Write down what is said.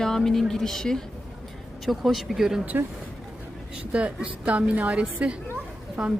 Caminin girişi çok hoş bir görüntü. Şu da üstten minaresi. Efendim.